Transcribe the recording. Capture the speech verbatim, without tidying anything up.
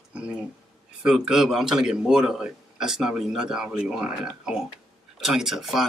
I mean, it feel good, but I'm trying to get more though. Like, that's not really nothing I really want right now. I want, I'm trying to get to the final.